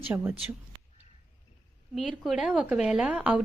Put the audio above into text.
అవ్వచ్చు. మీరు కూడా ఒకవేళ.